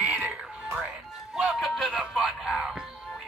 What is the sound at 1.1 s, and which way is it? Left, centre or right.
Music, centre.